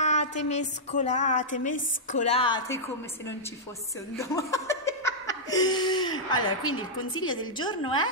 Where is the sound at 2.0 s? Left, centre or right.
Left.